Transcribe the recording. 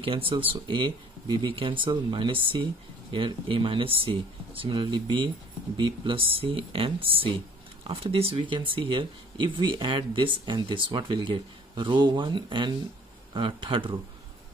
Cancel, so A, B, B cancel, minus C, here A minus C. Similarly B, B plus C and C. After this we can see here, if we add this and this, what we'll get? Row 1 and third row.